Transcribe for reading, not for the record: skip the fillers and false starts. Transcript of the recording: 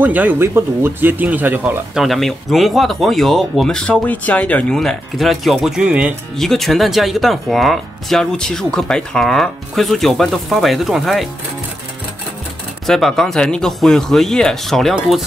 如果你家有微波炉，直接叮一下就好了，但我家没有。融化的黄油，我们稍微加一点牛奶，给它搅和均匀。一个全蛋加一个蛋黄，加入75克白糖，快速搅拌到发白的状态。再把刚才那个混合液少量多次。